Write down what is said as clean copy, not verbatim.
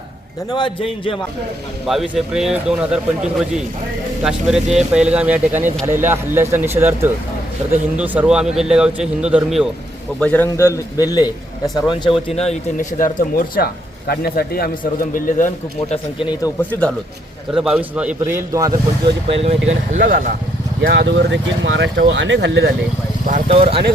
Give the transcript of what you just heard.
धन्यवाद. जय हिंद, जय 22 एप्रिल 2025 रोजी काश्मीर येथे पहलगाम या ठिकाणी झालेल्या हल्ल्याच्या निषेधार्थ तर ते हिंदू सर्व आम्ही बेल्लेगावचे हिंदू धर्मीय व बजरंग दल बेल्हे या सर्वांच्या वतीनं इथे निषेधार्थ मोर्चा काढण्यासाठी आम्ही सर्वजण बेल्लेजण खूप मोठ्या संख्येने इथे उपस्थित झालो. तर 22 एप्रिल 2025 रोजी पहलगाम या ठिकाणी हल्ला झाला. या अगोदर देखील महाराष्ट्रावर अनेक हल्ले झाले, भारतावर अनेक.